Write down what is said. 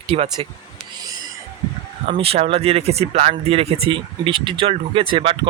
Active আছে। আমি শ্যাওলা দিয়ে রেখেছি, প্লান্ট দিয়ে রেখেছি, বৃষ্টির জল ঢুকেছে বাট।